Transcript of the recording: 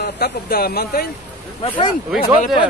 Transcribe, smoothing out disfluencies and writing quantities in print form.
Top of the mountain? My friend. We go there.